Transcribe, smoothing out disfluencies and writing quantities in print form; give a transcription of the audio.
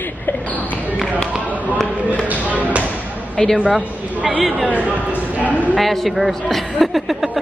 How you doing, bro? How you doing? I asked you first.